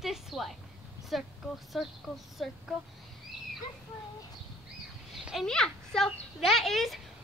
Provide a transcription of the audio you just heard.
This way. Circle, circle, circle. This way. And yeah, so that is